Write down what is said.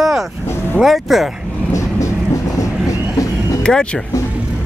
That lake there. Gotcha.